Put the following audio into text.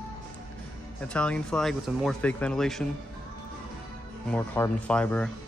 Italian flag with some more fake ventilation, more carbon fiber.